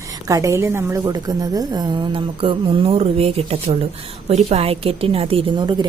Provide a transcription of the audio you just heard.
കടയിൽ നമ്മൾ കൊടുക്കുന്നത് നമുക്ക് 300 രൂപയേ കിട്ടത്തുള്ളൂ. ഒരു പാക്കറ്റിനകത്ത് 200 ഗ്രാം.